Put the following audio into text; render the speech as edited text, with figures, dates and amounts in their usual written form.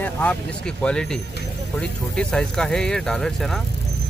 आप इसकी क्वालिटी थोड़ी छोटी साइज़ का है ये डॉलर चना।